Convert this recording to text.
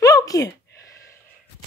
Sprookje.